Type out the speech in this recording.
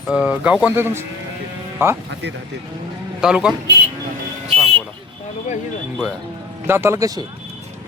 गाव कोणतं आहे तुमचं? हा, तालुका सांगोला. बर, दाताला कसे?